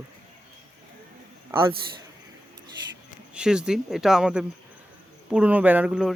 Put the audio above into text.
আজ শেষ দিন। এটা আমাদের পুরনো ব্যানারগুলো।